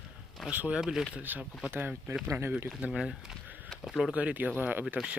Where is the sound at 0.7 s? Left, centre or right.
Centre.